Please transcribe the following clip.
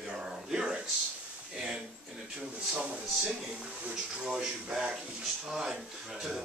There are lyrics and in a tune that someone is singing, which draws you back each time to the